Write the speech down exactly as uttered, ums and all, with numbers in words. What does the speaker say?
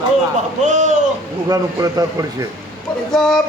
ગોગાનું પ્રતાપ પડશે. પ્રજા.